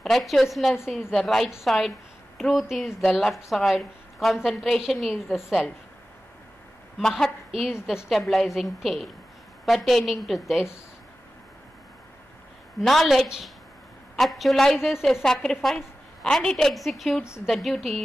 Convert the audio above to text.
Righteousness is the right side, truth is the left side, concentration is the self. Mahat is the stabilizing tail. Pertaining to this, knowledge actualizes a sacrifice and it executes the duty.